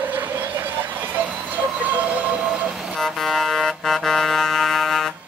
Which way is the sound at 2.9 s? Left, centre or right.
Centre.